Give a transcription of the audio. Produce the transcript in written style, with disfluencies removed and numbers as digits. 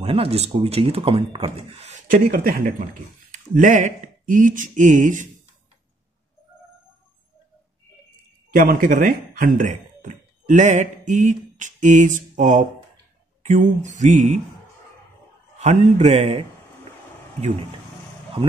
है ना, जिसको भी चाहिए तो कमेंट कर दें। चलिए करते हैं 100 मान के। Let each as क्या मान के कर रहे हैं 100। तो let each edge of cube be 100 unit. हमने।